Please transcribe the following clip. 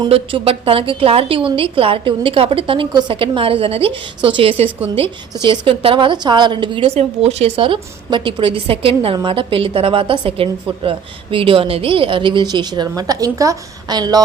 ఉండొచ్చు, బట్ తనకి క్లారిటీ ఉంది కాబట్టి తను ఇంకో సెకండ్ మ్యారేజ్ అనేది సో చేసేసుకుంది. సో చేసుకున్న తర్వాత చాలా 2 వీడియోస్ ఏమో పోస్ట్ చేశారు. బట్ ఇప్పుడు ఇది సెకండ్ అనమాట, పెళ్లి తర్వాత సెకండ్ వీడియో అనేది రివీల్ చేశారు అనమాట. ఇంకా ఆయన.